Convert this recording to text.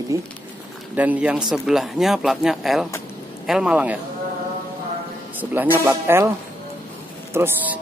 Ini dan yang sebelahnya platnya L, L Malang ya. Sebelahnya plat L. Terus.